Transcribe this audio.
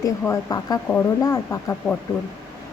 হয় পাকা করলা আর পাকা পটল।